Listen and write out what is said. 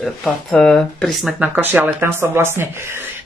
Pri smetnom koši, ale tam som vlastne